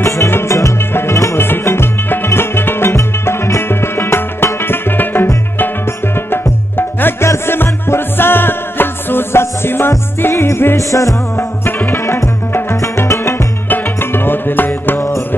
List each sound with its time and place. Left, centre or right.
0.5 s music: left
0.9 s music: left
10.8 s music: left
11.6 s music: left
12.9 s music: left
13.7 s music: left